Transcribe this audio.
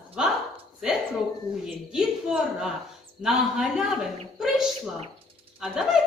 Два, це крокує дітвора. На галявину прийшла. А давайте.